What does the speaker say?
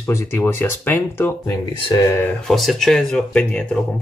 Dispositivo sia spento, quindi se fosse acceso spegnetelo.